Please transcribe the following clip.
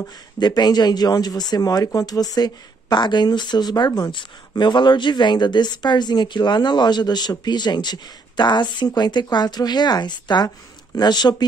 Depende aí de onde você mora e quanto você paga aí nos seus barbantes. O meu valor de venda desse parzinho aqui lá na loja da Shopee, gente, tá R$ 54, tá? Na Shopee.